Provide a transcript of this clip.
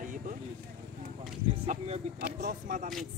Isso. Tem 5 mil habitantes. Aproximadamente.